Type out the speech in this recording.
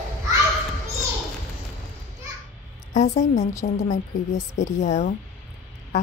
As I mentioned in my previous video,